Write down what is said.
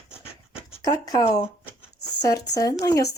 Kakao, serce, no i